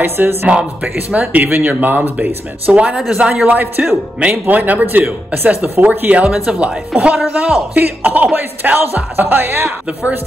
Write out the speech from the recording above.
Mom's basement, even your mom's basement. So why not design your life too? Main point number 2, assess the 4 key elements of life. What are those? He always tells us. Oh yeah. The first